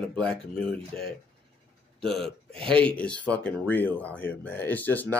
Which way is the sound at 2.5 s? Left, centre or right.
Right.